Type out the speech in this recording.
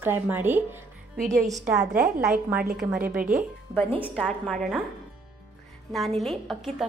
Subscribe ಮಾಡಿ. Video ಇಷ್ಟ ಆದರೆ ಲೈಕ್ ಮಾಡಲಿಕ್ಕೆ ಮರಿಬೇಡಿ. ಬನ್ನಿ ಸ್ಟಾರ್ಟ್ ಮಾಡೋಣ. ನಾನಿಲ್ಲಿ ಅಕ್ಕಿ.